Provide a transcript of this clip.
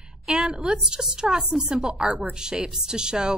And let's just draw some simple artwork shapes to show